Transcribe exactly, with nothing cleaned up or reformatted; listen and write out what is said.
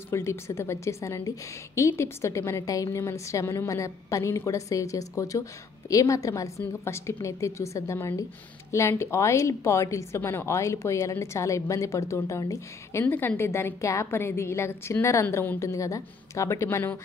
Useful tips అయితే వచ్చేసానండి. ఈ టిప్స్ తోటి మన టైంని, మన శ్రమను, మన పనిని కూడా సేవ్ చేసుకోవచ్చు. ఏమాత్రం ఆలస్యంగా ఫస్ట్ టిప్ని అయితే చూసేద్దామండి. ఇలాంటి ఆయిల్ బాటిల్స్లో మనం ఆయిల్ పోయాలంటే చాలా ఇబ్బంది పడుతూ ఉంటామండి. ఎందుకంటే దాని క్యాప్ అనేది ఇలాగ చిన్న రంధ్రం ఉంటుంది కదా, కాబట్టి మనం